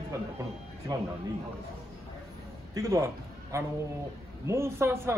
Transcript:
1番この一番なのに。っていうことは、モンスターサー。